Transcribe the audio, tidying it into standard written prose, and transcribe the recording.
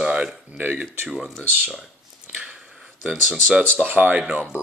Side, negative 2 on this side. Then since that's the high number,